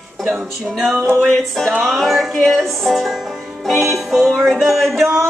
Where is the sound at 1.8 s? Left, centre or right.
Centre.